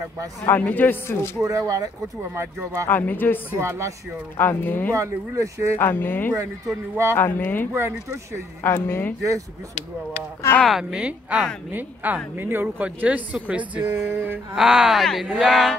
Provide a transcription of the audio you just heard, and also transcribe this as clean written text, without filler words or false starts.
Dàgbà sí. Àmín Jésù. Ògo rẹ wà kó túbọ̀ máa jọba. Àmín Jésù. Gbọ́ aláṣẹ ọ̀run. Àmín. Gbọ́ àlèwí lè ṣe. Àmín. Gbọ́ ẹni tó ní wá. Àmín. Gbọ́ ẹni tó ṣe yìí. Àmín. Jésù Kristu Olúwa wa. Àmín, àmín, àmín ní orúkọ Jésù Kristi. Méje. Hallelujah.